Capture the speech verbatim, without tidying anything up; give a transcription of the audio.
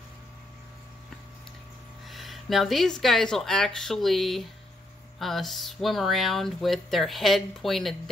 Now these guys will actually uh, swim around with their head pointed